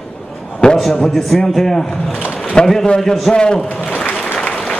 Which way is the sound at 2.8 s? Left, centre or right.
Centre.